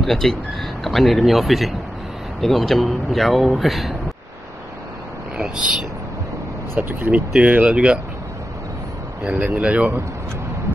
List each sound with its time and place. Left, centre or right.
0.0 s speech: centre
6.7 s speech: right
7.1 s speech: centre
9.2 s speech: right